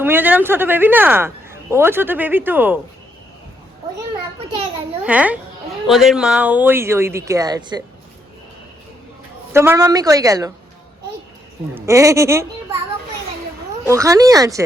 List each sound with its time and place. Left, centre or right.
0.0 s speech: centre
4.4 s speech: centre
5.0 s a child's voice: centre
9.5 s speech: centre
11.7 s speech: centre
13.8 s speech: centre